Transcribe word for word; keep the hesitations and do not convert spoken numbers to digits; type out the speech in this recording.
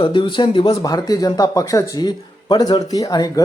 दिवसेंदिवस भारतीय जनता पक्षाची पडझडती आणि.